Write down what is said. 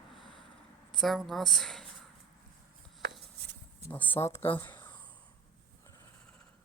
Це у нас насадка.